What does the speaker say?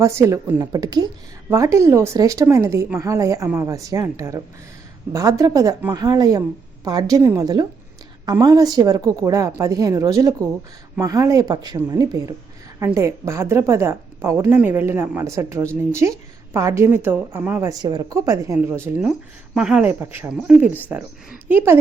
అమావాస్యలు ఉన్నప్పటికీ వాటిల్లో శ్రేష్టమైనది మహాలయ అమావాస్య అంటారు. భాద్రపద మహాలయం పాడ్యమి మొదలు అమావాస్య వరకు కూడా 15 రోజులకు మహాలయ పక్షం అని పేరు. అంటే భాద్రపద పౌర్ణమి వెళ్ళిన మరుసటి రోజు నుంచి పాడ్యమితో అమావాస్య వరకు 15 రోజులను మహాలయ పక్షము అని పిలుస్తారు. ఈ